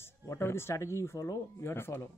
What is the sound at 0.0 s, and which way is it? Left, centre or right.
Speech, left.